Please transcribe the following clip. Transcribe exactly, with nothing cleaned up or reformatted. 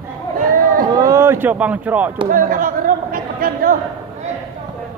អើយជាប់បាំងច្រកចូល។ រំកាច់ប្រកិនចុះ។